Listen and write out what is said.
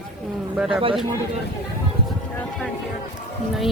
બરાબર. નહીં.